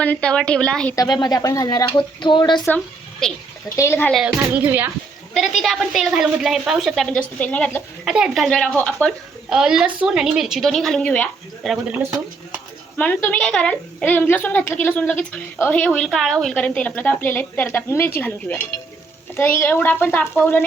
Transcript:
आपण तवा ठेवला आहे, तव्यामध्ये आपण घालणार आहोत थोडंसं तेल. तर तेल घालून घेऊया. तर तिथे आपण तेल घालून घेतलं आहे, पाहू शकता आपण जास्त तेल नाही घातलं. आता ह्यात घालणार आहोत आपण लसूण आणि मिरची दोन्ही घालून घेऊया. तर अगोदर लसूण, म्हणून तुम्ही काय कराल, लसूण घातलं की लसूण लगेच हे होईल, काळा होईल, कारण तेल आपलं तापलेलं आहे. तर आता आपण मिरची घालून घेऊया. आता एवढं आपण तापवलं.